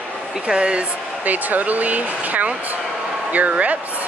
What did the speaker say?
Because they totally count your reps.